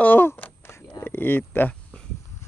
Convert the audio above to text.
Oh. Ita.